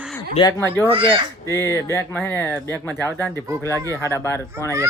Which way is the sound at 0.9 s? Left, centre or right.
Centre.